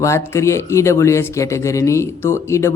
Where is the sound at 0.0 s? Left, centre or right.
Centre.